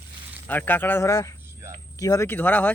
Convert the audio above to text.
আর কাঁকড়া ধরা কীভাবে কি ধরা হয়।